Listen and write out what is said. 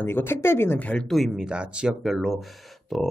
원이고 택배비는 별도입니다. 지역별로 또.